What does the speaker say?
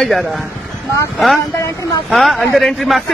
जा रहा है। हाँ, अंदर एंट्री मास्क।